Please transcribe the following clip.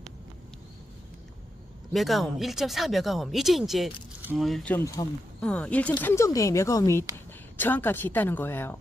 메가옴, 1.4 메가옴. 이제 1.3. 1.3 정도의 메가옴이 저항값이 있다는 거예요.